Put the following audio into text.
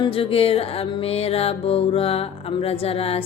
যুগের মেয়েরা, বউরা, আমরা যারা।